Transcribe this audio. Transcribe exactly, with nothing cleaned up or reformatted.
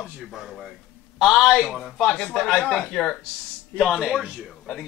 Loves you, by the way. I Shauna. I swear to fucking th- I think God. you're stunning. He adores you. I think.